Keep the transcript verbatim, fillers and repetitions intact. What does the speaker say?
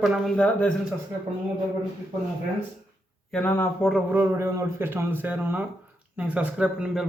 பண்ணாமல் இருந்தால் தயவுசெய்து சப்ஸ்கிரைப் பண்ணுங்கள், bell button click பண்ணுங்கள் ஃப்ரெண்ட்ஸ். ஏன்னா நான் போடுற ஒரு ஒரு வீடியோ நோட்டிஃபிகேஷன் வந்து சேரணும்னா நீங்கள் சப்ஸ்கிரைப் பண்ணி பெல்.